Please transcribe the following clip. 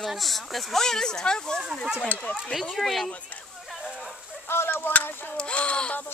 That's what she said. Ton of holes in this. Adrian. All I want is.